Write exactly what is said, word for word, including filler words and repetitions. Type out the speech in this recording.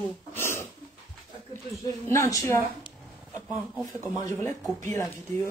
Non, tu as... Attends, on fait comment? Je voulais copier la vidéo.